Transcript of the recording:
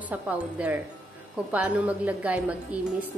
Sa powder. Kung paano maglagay, mag-imis.